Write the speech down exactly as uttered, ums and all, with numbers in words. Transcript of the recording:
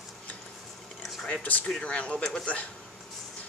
Yeah, I probably have to scoot it around a little bit with the